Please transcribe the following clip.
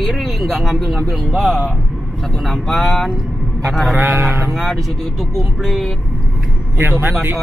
Sendiri, nggak ngambil-ngambil, enggak. Satu nampan, 4 orang. Tengah-tengah di situ itu komplit. Yang mandi.